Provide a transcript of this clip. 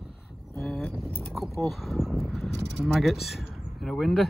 A couple of maggots in a window.